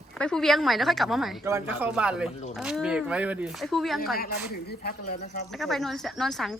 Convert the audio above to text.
ไปภูเวียงใหม่แล้วค่อยกลับมาใหม่ กำลังจะเข้าบ้านเลย เบรกไว้พอดี ไปภูเวียงก่อน เรามาถึงที่พักกันแล้วนะครับ แล้วก็ไปนอนสัง